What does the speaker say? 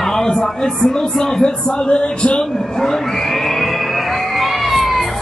Alles klar, es los auf, festhalten, Action.